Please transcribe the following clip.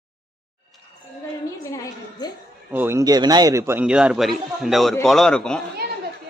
செங்கழுநீர் விநாயகர். ஓ, இங்கே விநாயகர் இப்போ இங்கே தான் இருப்பார். இந்த ஒரு குளம் இருக்கும்.